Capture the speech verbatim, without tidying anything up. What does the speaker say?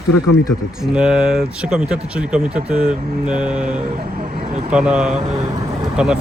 Które komitety? E, Trzy komitety, czyli komitety e, pana, e, pana.